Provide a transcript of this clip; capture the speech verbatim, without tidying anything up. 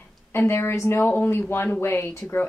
And there is no only one way to grow.